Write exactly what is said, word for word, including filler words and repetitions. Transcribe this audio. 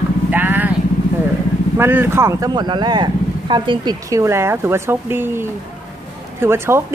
ได้ เออ มันของจะหมดแล้วแหละ ความจริงปิดคิวแล้ว ถือว่าโชคดี ถือว่าโชค